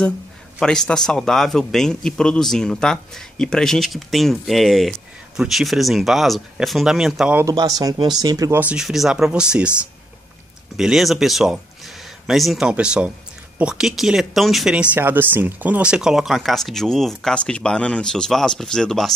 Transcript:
Para estar saudável, bem e produzindo, tá? E pra gente que tem frutíferas em vaso, é fundamental a adubação, como eu sempre gosto de frisar para vocês. Beleza, pessoal? Mas então, pessoal, por que que ele é tão diferenciado assim? Quando você coloca uma casca de ovo, casca de banana nos seus vasos para fazer adubação,